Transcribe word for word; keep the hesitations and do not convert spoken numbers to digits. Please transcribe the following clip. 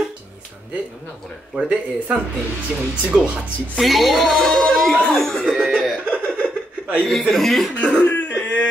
いちにさんでなんだこれ。これで、えー、さんてんいちよんいちごはち。えー。あ、いいゼロ。